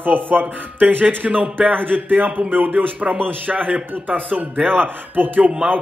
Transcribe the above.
Fofoca. Tem gente que não perde tempo, meu Deus, para manchar a reputação dela, porque o mal